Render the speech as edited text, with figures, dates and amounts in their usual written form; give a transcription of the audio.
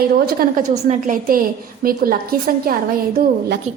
ఈ రోజు కనుక చూసినట్లయితే మీకు లక్కీ సంఖ్య 65, లక్కీ.